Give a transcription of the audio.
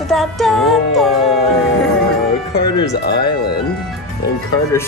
Da, da, da. Whoa, Carter's Island and Carter's.